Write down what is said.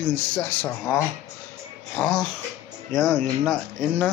Sasa, huh? Huh? Yeah, you're not in.